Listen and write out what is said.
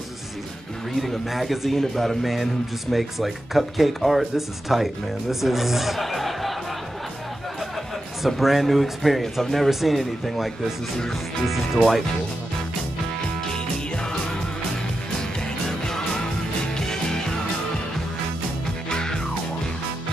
This is reading a magazine about a man who just makes like cupcake art. This is tight, man. It's a brand new experience. I've never seen anything like this. This is delightful.